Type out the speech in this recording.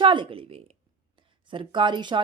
ಶಾಲೆಗಳಿವೆ. ಸರ್ಕಾರಿ ಶಾಲೆ.